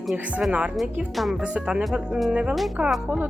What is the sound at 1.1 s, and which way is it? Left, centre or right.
Speech, centre.